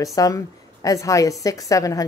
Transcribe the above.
Some as high as $600,